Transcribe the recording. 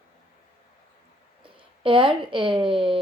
Eğer